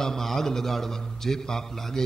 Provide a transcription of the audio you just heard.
આગ લગાડવાનું જે પાપ લાગે.